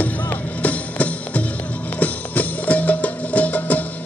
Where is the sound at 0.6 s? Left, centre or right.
Left.